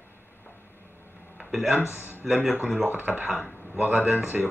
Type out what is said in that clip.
بالأمس لم يكن الوقت قد حان، وغدا.